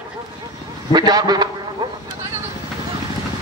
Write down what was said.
विचार।